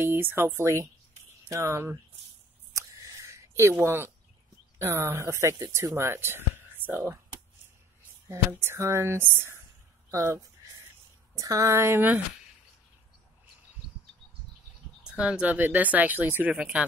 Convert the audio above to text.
Hopefully it won't affect it too much. So I have tons of thyme, tons of it. That's actually two different kinds.